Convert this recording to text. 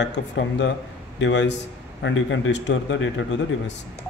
Backup from the device and you can restore the data to the device.